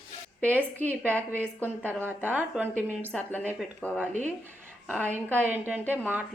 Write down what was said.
ఫేస్కి ప్యాక్ వేసుకున్న తర్వాత 20 మినిట్స్ అట్లనే పెట్టుకోవాలి. ఇంకా ఏంటంటే.